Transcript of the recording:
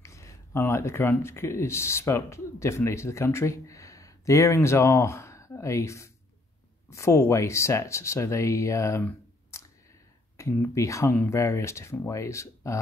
Unlike the current, it's spelt differently to the country. The earrings are a four-way set, so they can be hung various different ways.